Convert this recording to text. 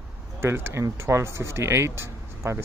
Built in 1258 by the